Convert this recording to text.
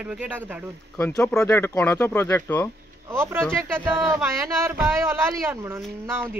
एडवोकेटाक धाडून. खंयचो प्रोजेक्ट, कोणाचो प्रोजेक्ट हो? हो प्रोजेक्ट आतां वायनार बाय ओलालियान म्हणून नांव.